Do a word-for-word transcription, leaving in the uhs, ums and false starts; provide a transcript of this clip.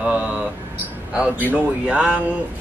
Uh, albino yang.